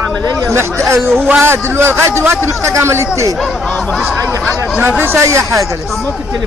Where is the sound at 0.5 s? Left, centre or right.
Right.